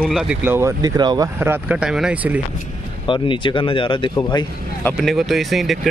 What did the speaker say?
धुंधला दिख रहा होगा, रात का टाइम है ना इसलिए। और नीचे का नज़ारा देखो भाई, अपने को तो ऐसे ही देख के।